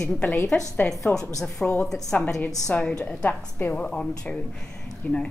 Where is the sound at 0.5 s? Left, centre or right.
Centre.